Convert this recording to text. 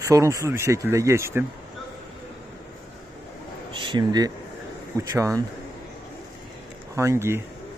Sorunsuz bir şekilde geçtim. Şimdi uçağın hangi